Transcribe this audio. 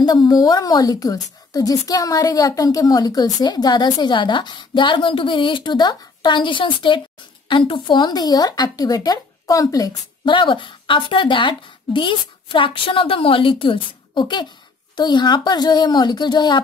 The more molecules, तो जिसके हमारे रिएक्टेंट के मॉलिक्यूल्स है ज्यादा से ज्यादा, they are going to be reach to the transition state and to form the here activated complex, बराबर। After that this fraction of the molecules, okay, तो यहाँ पर जो है मॉलिक्यूल जो है।